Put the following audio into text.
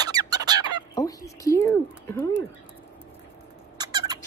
Oh, he's cute. Huh?